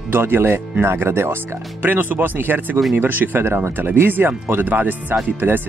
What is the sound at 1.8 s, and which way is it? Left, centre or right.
Speech, right.